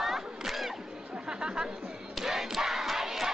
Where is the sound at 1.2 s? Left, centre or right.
Centre.